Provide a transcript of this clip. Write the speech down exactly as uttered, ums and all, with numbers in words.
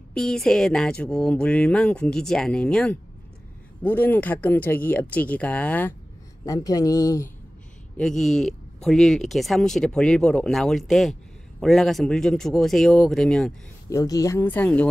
햇빛에 놔주고 물만 굶기지 않으면, 물은 가끔 저기 옆지기가 남편이 여기 볼일 이렇게 사무실에 볼일 보러 나올 때 올라가서 물 좀 주고 오세요 그러면 여기 항상 요.